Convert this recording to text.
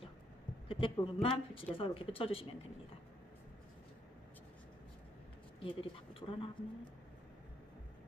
그때 부분만 풀칠해서 이렇게 붙여주시면 됩니다. 얘들이 자꾸 돌아나오네.